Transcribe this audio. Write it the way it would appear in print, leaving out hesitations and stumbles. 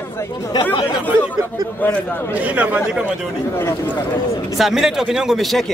Inafanyika Majoni. Sasa mimi naitwa Kinyongo Misheke.